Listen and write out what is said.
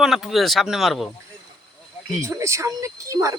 না সামনে মারবো? কি? পিছনে সামনে কি মারবে?